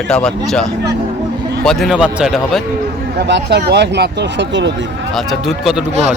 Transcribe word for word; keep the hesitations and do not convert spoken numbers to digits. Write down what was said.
এটা বাচ্চা কদিনের বাচ্চা এটা হবে? এটা বাচ্চার বয়স মাত্র সতেরো দিন। আচ্ছা, দুধ কতটুকু হয়?